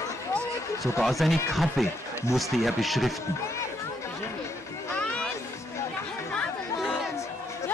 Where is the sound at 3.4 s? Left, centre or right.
Left.